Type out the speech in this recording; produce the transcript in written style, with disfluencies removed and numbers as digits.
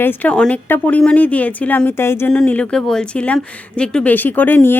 রাইসটা অনেকটা পরিমাণেই দিয়েছিল, আমি তাই জন্য নীলুকে বলছিলাম যে একটু বেশি করে নিয়ে।